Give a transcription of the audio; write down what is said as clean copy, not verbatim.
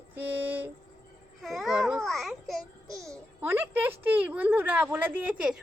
গরম অনেক টেস্টি বন্ধুরা বলে দিয়েছে।